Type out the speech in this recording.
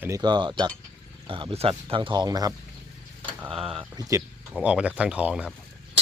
อันนี้ก็จาก บริษัททางทองนะครับ พิจิตรผมออกมาจากทางทองนะครับ